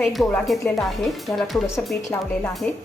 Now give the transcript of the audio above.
एक गोळा घेतलेला आहे, त्याला थोडंसं पीठ लावलेलं आहे.